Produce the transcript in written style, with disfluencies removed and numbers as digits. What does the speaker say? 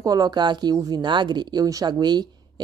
Colocar aqui o vinagre, eu enxaguei.